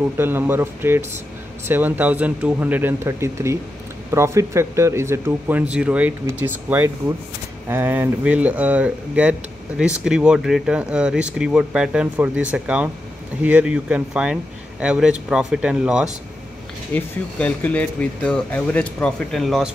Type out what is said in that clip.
Total number of trades 7,233. Profit factor is a 2.08, which is quite good, and we'll get risk reward return, risk reward pattern for this account. Here you can find average profit and loss. If you calculate with the average profit and loss.